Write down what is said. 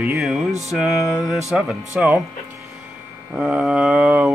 Use this oven. So,